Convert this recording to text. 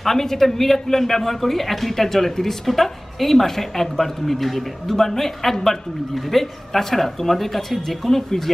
আমি যেটা মিরাকুলান ব্যবহার করি, 1 লিটার জলে 30 ফোঁটা, এই মাসে একবার তুমি দিয়ে দেবে, দুবার নয় একবার তুমি দিয়ে দেবে। তাছাড়া তোমাদের কাছে যে কোনো